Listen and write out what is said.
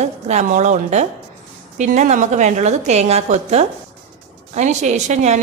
ഗ്രാമോളം ഉണ്ട്. പിന്നെ നമുക്ക് വേണ്ടുള്ളത് തേങ്ങാക്കൊത്ത്. അതിനുശേഷം ഞാൻ